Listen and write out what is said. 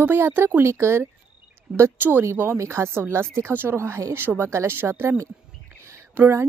शोभा यात्रा को लेकर बच्चों और युवाओं में खासा उल्लास देखा जा रहा है। शोभा कलश यात्रा में पौराणिक।